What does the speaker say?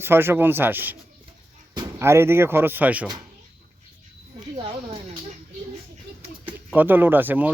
650, আর এদিকে খরচ 600। কত লোড আছে? মোর?